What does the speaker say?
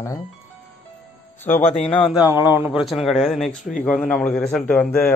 So பார்த்தீங்கன்னா வந்து அவங்களாம் ஒன்றும் பிரச்சனை கிடையாது. நெக்ஸ்ட் வீக் வந்து நம்மளுக்கு ரிசல்ட் வந்து.